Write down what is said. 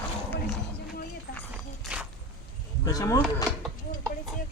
ह्याच्यामुळे येत असेल. कशामुळं? घोरपडीची एक.